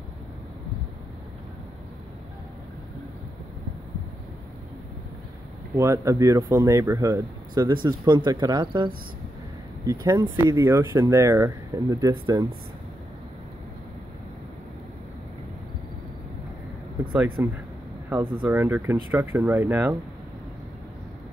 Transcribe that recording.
What a beautiful neighborhood. So this is Punta Caratas. You can see the ocean there in the distance. Looks like some houses are under construction right now.